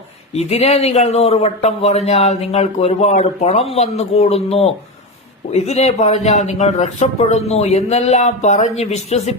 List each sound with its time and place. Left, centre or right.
0.3 s a man's voice: left